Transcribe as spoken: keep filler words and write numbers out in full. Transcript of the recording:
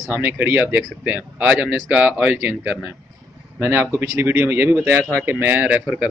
सामने खड़ी है, आप देख सकते हैं। आज हमने इसका ऑयल चेंज करना है। मैंने आपको पिछली वीडियो में ये भी बताया था कि मैं रेफ़र कर।